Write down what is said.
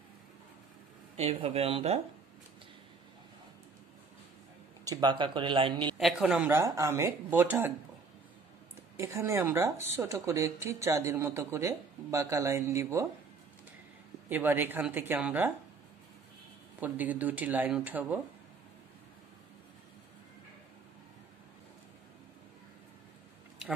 এইভাবে আমরা একটি বাঁকা করে লাইন নিই। এখন আমরা আমের বোটা আঁকবো। এখানে আমরা ছোট করে একটি চাঁদের মতো করে বাঁকা লাইন দিব। এবার এখান থেকে আমরা উপর দিকে দুটি লাইন উঠাবো।